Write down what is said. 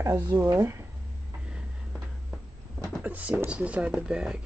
Azure. Let's see what's inside the bag.